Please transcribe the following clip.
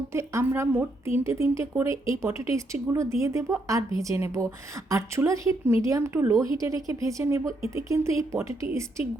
মধ্যে আমরা মোট তিনটে তিনটে করে এই পটেটো স্টিকগুলো দিয়ে দেব আর ভেজে নেব। আর চুলার hit medium to low হিটে রেখে ভেজে নেব। এতে কিন্তু এই পটেটো স্টিক।